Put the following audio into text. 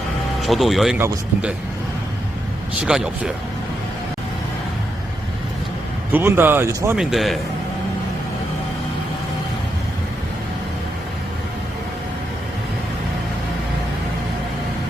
저도 여행 가고 싶은데 시간이 없어요. 두 분 다 이제 처음인데.